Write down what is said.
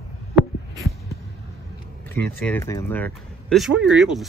Can't see anything in there. This one you're able to